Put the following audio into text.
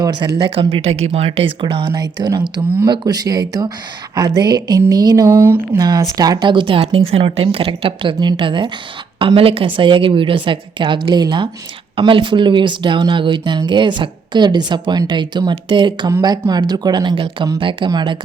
Hours ಎಲ್ಲ ಕಂಪ್ಲೀಟಾಗಿ monetize ಕೂಡ ಆನ್ ಆಯಿತು. ನಂಗೆ ತುಂಬ ಖುಷಿ ಆಯಿತು. ಅದೇ ಇನ್ನೇನು ಸ್ಟಾರ್ಟ್ ಆಗುತ್ತೆ ಅರ್ನಿಂಗ್ಸ್ ಅನ್ನೋ ಟೈಮ್ ಕರೆಕ್ಟಾಗಿ ಪ್ರೆಗ್ನೆಂಟ್ ಆದೆ. ಆಮೇಲೆ ಸರಿಯಾಗಿ ವೀಡಿಯೋಸ್ ಹಾಕೋಕ್ಕೆ ಆಗಲೇ ಇಲ್ಲ. ಆಮೇಲೆ full views down ಆಗೋಯ್ತು. ನನಗೆ ಸಕ್ಕ ಡಿಸಪಾಯಿಂಟ್ ಆಯಿತು. ಮತ್ತು ಕಮ್ ಬ್ಯಾಕ್ ಮಾಡಿದ್ರು ಕೂಡ ನಂಗೆ ಅಲ್ಲಿ ಕಮ್ ಬ್ಯಾಕೆ ಮಾಡೋಕ್ಕೆ.